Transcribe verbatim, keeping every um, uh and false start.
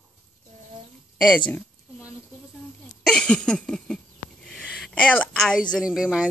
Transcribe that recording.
Edna. Tomar no cu você não quer. Ela. Ai, já limpei mais.